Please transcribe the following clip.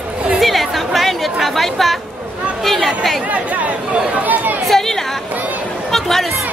Si les employés ne travaillent pas, ils les payent. Celui-là, on doit le